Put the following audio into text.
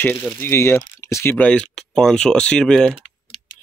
Share कर दी गई है। इसकी प्राइस 580 रुपये है।